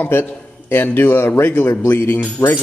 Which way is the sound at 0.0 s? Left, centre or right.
Left.